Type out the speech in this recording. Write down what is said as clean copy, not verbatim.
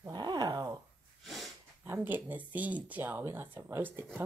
Wow. I'm getting the seeds, y'all. We got some roasted pumpkin.